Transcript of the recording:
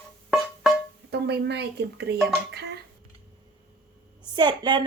ต้องไม่ไหม้เกรียมๆนะคะ เสร็จแล้ว